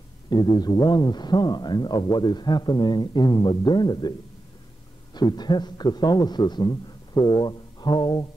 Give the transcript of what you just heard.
It is one sign of what is happening in modernity to test Catholicism for how